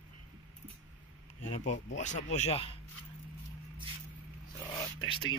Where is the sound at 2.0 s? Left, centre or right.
Left.